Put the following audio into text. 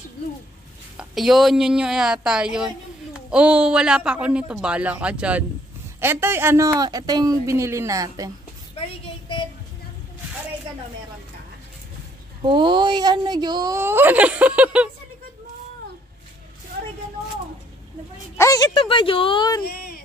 Blue. Yun yata yun. Oh, wala pa ako nito. Bala ka dyan. Ito, ano, ito yung binili natin. Variegated oregano, meron ka? Hoy, ano yun? Sa likod mo. Si oregano. Na variegated. Ay, ito ba yun? Yes.